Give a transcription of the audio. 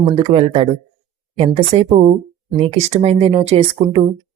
ముందుకు వెళ్తాడు. ఎంతసేపు నీకిష్టమైంది నువ్వు చేసుకుంటూ.